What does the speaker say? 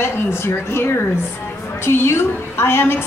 Your ears. To you, I am.